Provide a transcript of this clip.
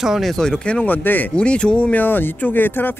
차원에서 이렇게 해놓은 건데, 운이 좋으면 이쪽에 테라피